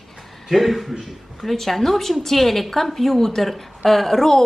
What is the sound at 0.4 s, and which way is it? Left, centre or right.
A woman's voice, centre.